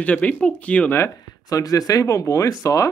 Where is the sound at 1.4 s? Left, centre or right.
Left.